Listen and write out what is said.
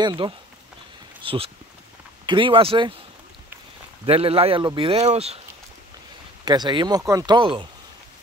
Suscríbase, denle like a los videos, que seguimos con todo.